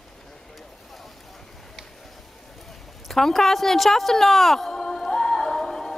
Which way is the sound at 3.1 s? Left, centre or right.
Centre.